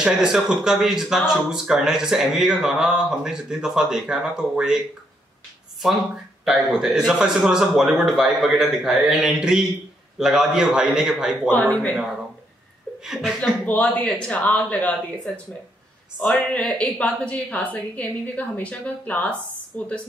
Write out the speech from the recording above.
शायद इसका खुद का भी जितना चूज करना है, जैसे एमिवे का गाना हमने जितनी दफा देखा है ना तो वो एक फंक टाइप होता है। इस दफा इसे थोड़ा सा बॉलीवुड वाइब वगैरह दिखाया एंड एंट्री लगा दी है भाई ने कि भाई बॉलीवुड में मैं आ रहा हूँ। मतलब बहुत ही अच्छा आग लगा दी है सच में। और एक बात मुझे ये खास लगी कि एमिवे का हमेशा का क्लास वो तो।